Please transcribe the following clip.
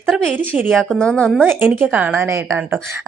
എത്ര പേര് ശരിയാക്കുന്നതെന്നൊന്ന് എനിക്ക് കാണാനായിട്ടാണ് കേട്ടോ.